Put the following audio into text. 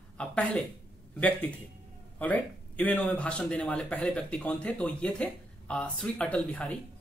पहले व्यक्ति थे। ऑलराइट, यूएनओ में भाषण देने वाले पहले व्यक्ति कौन थे? तो ये थे श्री अटल बिहारी।